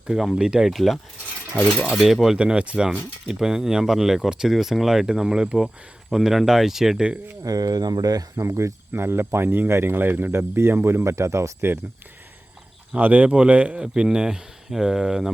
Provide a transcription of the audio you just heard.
Complete ആയിട്ടില്ല, അത് അതേപോലെ തന്നെ വെച്ചതാണ്. ഇപ്പോൾ ഞാൻ പറഞ്ഞില്ലേ, കുറച്ച് ദിവസങ്ങളായിട്ട് നമ്മളിപ്പോൾ ഒന്ന് രണ്ടാഴ്ചയായിട്ട് നമുക്ക് നല്ല പനിയും കാര്യങ്ങളായിരുന്നു. ഡബ് ചെയ്യാൻ പോലും പറ്റാത്ത അവസ്ഥയായിരുന്നു. അതേപോലെ പിന്നെ.